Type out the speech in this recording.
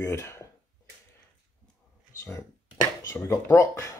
Good. So we got Brock.